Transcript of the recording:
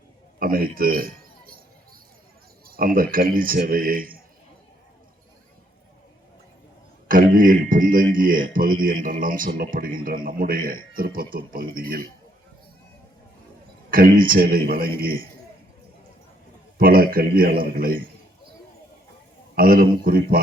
அமைத்து அந்த கல்வி சேவையை கல்வியில் பின்தங்கிய பகுதி என்றெல்லாம் சொல்லப்படுகின்ற நம்முடைய திருப்பத்தூர் பகுதியில் கல்வி சேவை வழங்கி பல கல்வியாளர்களை, அதிலும் குறிப்பாக.